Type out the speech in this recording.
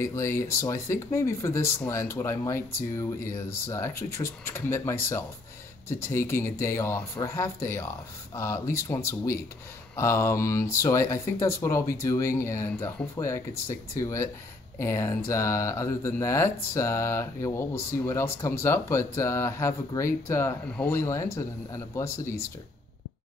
Lately, so I think maybe for this Lent, what I might do is actually just commit myself to taking a day off or a half day off, at least once a week. So I think that's what I'll be doing, and hopefully I could stick to it. And other than that, yeah, well, we'll see what else comes up. But have a great and holy Lent and a blessed Easter.